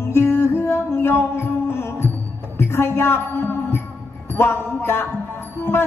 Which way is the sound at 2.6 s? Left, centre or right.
Left.